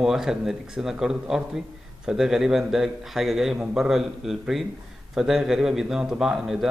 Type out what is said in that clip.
واخد من ال external carotid artery، فده غالبا ده حاجة جاية من بره ال brain، فده غالبا بيدينا انطباع ان ده.